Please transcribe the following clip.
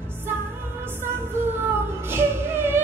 Giang sang vương.